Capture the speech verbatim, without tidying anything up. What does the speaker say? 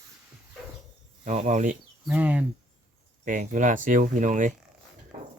เนาะเบาลิ แม่น แปลงโซลาร์เซลล์พี่น้องเอ้ย